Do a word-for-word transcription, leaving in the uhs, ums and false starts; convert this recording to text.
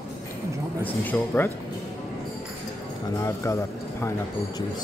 And some shortbread. And I've got a pineapple juice.